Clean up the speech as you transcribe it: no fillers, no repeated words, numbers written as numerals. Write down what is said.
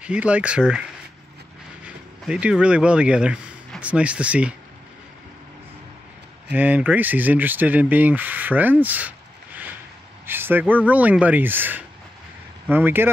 He likes her. They do really well together. It's nice to see. And Gracie's interested in being friends. She's like, we're rolling buddies. When we get